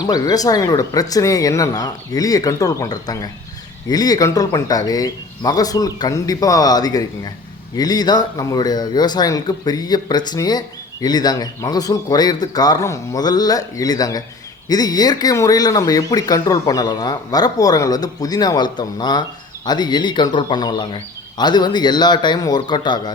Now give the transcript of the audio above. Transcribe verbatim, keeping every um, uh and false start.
நம்ம விவசாயிகளோட பிரச்சனையே என்னென்னா எலியை கண்ட்ரோல் பண்ணுறது தாங்க. எலியை கண்ட்ரோல் பண்ணிட்டாவே மகசூல் கண்டிப்பாக அதிகரிக்குங்க. எலி தான் நம்மளுடைய விவசாயிகளுக்கு பெரிய பிரச்சனையே எலி தாங்க. மகசூல் குறையிறதுக்கு காரணம் முதல்ல எலி தாங்க. இது இயற்கை முறையில் நம்ம எப்படி கண்ட்ரோல் பண்ணலாம்னா, வரப்போகிறவங்க வந்து புதினா வளர்த்தோம்னா அது எலி கண்ட்ரோல் பண்ண வரலாங்க. அது வந்து எல்லா டைமும் ஒர்க் அவுட் ஆகாது.